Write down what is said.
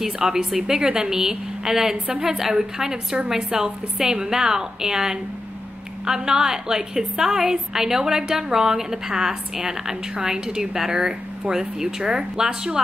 He's obviously bigger than me, and then sometimes I would kind of serve myself the same amount, and I'm not like his size. I know what I've done wrong in the past and I'm trying to do better for the future. Last July,